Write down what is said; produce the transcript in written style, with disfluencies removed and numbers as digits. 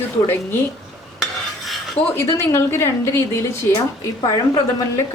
തുടങ്ങി. അപ്പോൾ ഇത് നിങ്ങൾക്ക് രണ്ട് രീതിയിൽ ചെയ്യാം. ഈ പഴം പ്രഥമനിൽ